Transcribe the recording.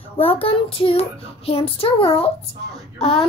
Welcome to Hamster World.